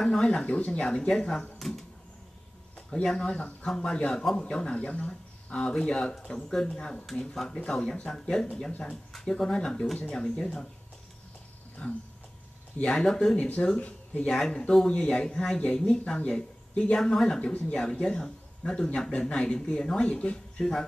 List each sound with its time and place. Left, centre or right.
0.0 s speech: centre
2.9 s speech: centre
6.8 s speech: left
11.8 s speech: left
13.7 s speech: left
14.2 s speech: centre; by 20.6 s left